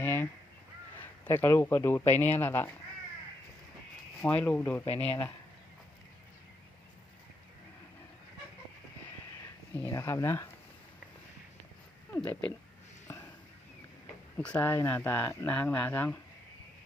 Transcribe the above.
แฮง แต่ก็ลูกก็ดูดไปเนี่ยละล่ะ ห้อยลูกดูดไปเนี่ยละ นี่นะครับนะ ได้เป็น ลูกชายหน้าตาหน้าฮักหน้าซัง